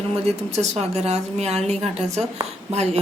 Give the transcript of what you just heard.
मध्ये तुमचं स्वागत. आज मी आळणी घाटाचं भाजी.